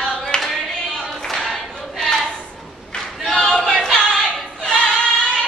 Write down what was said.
We're learning, time will pass. No more time.